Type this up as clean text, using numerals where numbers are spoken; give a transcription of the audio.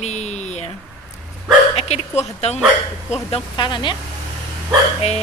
Aquele cordão, o cordão que fala, né?